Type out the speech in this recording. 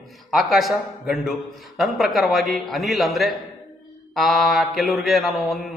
ಆಕಾಶ ಗಂಡು. ನನ್ನ ಪ್ರಕಾರವಾಗಿ ಅನಿಲ್ ಅಂದರೆ ಕೆಲವ್ರಿಗೆ ನಾನು ಒಂದು.